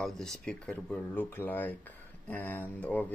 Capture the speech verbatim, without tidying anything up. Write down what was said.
How the speaker will look like, and obviously.